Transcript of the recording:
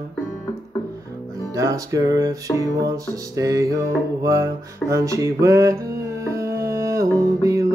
And ask her if she wants to stay a while, and she will be.